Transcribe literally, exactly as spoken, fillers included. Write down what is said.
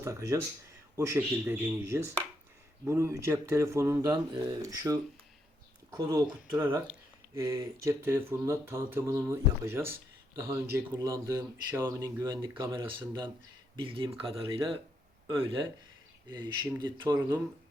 Takacağız. O şekilde deneyeceğiz. Bunu cep telefonundan e, şu kodu okutturarak e, cep telefonuna tanıtımını yapacağız. Daha önce kullandığım Xiaomi'nin güvenlik kamerasından bildiğim kadarıyla öyle. E, şimdi torunum.